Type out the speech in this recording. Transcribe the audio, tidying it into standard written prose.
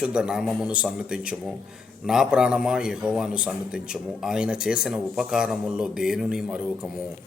పరిశుద్ధ నామమును సన్నుతించుము. నా ప్రాణమా, యెహోవాను సన్నుతించుము. ఆయన చేసిన ఉపకారముల్లో దేనిని మరువకము.